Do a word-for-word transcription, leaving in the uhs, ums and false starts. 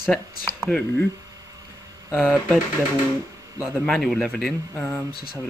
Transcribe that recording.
Set to uh, bed level, like the manual leveling. Um, so let's have a